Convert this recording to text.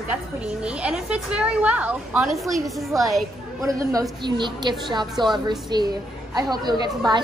That's pretty neat, and it fits very well. Honestly, this is like one of the most unique gift shops you'll ever see. I hope you'll get to buy